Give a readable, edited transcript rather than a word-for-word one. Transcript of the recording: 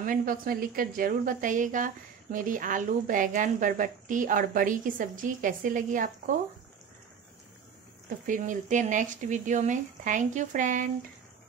Comment box में लिखकर ज़रूर बताइएगा मेरी आलू, बैगन, बरबट्टी और बड़ी की सब्जी कैसे लगी आपको। तो फिर मिलते हैं नेक्स्ट वीडियो में। Thank you friend.